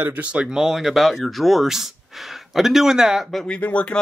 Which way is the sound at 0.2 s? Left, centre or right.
Right.